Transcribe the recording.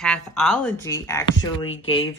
Pathology actually gave